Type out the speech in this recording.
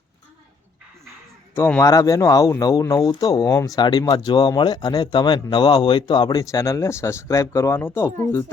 તો મારા બહેનો, આવું નવું નવું તો ઓમ સાડીમાં જ જોવા મળે અને તમે નવા હોય તો આપણી ચેનલને સબસ્ક્રાઈબ કરવાનું તો ભૂલતા.